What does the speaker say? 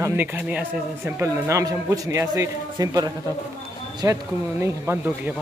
नाम लिखा नहीं, ऐसे सिंपल नाम शाम कुछ नहीं, ऐसे सिंपल रखा था। शायद नहीं, बंद हो गया।